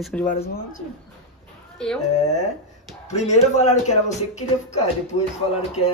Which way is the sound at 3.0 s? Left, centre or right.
Left.